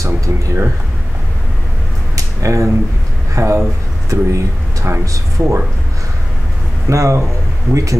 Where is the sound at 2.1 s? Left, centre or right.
Right.